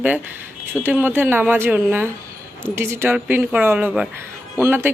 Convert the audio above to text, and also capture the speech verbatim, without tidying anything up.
সুতির মধ্যে নামাজি ওড়না, ডিজিটাল প্রিন্ট করা অল ওভার ওড়নাতে।